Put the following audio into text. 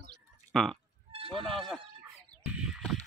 हाँ।